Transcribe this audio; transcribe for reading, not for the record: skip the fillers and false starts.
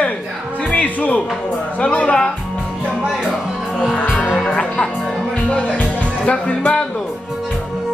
Shimizu, saluda. Está filmando.